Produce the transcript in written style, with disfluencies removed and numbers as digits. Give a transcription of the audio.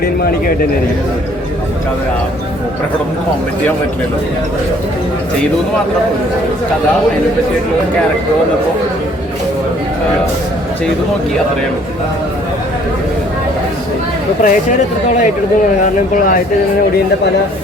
മാണിക്കായിട്ട് തന്നെ ആയിരിക്കും. നമുക്കത് ആ മൂപ്പരോടൊന്നും കോമ്പറ്റ് ചെയ്യാൻ പറ്റില്ലല്ലോ. ചെയ്തു എന്ന് മാത്രം. ഒരു കഥ, അതിനെ പറ്റിയിട്ടുള്ള ഒരു ക്യാരക്ടർ വന്നപ്പോൾ ചെയ്തു നോക്കി, അത്രയേ ഉള്ളൂ. ഇപ്പോൾ പ്രേക്ഷകർ എത്രത്തോളം ഏറ്റെടുത്തു? കാരണം ഇപ്പോൾ ആദ്യത്തെ തന്നെ ഒടിയന്റെ പല